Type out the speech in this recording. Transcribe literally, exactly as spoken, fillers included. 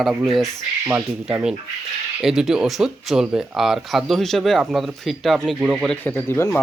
W S multivitamin, এই দুটি ওষুধ চলবে। আর খাদ্য হিসেবে আপনাদের ফিডটা আপনি গুঁড়ো করে খেতে দিবেন।